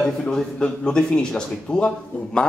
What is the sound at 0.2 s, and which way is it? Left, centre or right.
A man's voice, centre.